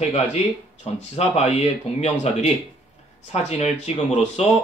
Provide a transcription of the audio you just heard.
세 가지 전치사 by의 동명사들이 사진을 찍음으로써.